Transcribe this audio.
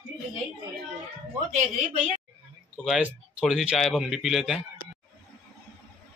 वो देख रही भैया। तो गाइस थोड़ी सी चाय अब हम भी पी लेते हैं।